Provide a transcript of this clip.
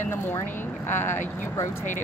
In the morning, you rotate it.